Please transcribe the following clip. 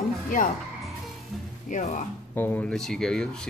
有有啊。哦，你自己。